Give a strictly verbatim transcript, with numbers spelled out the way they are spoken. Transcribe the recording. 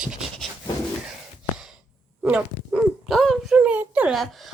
No, mm, to w sumie tyle.